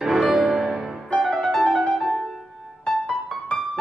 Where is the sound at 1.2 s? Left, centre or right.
Centre.